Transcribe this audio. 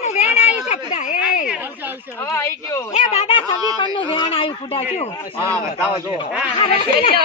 વેણ આવ્યું છે ફુડા, એ. હવે આવી ગયો. એ બાબા સભીકરણનું વેણ આવ્યું ફુડા, શું? હા, બતાવો જો. હા.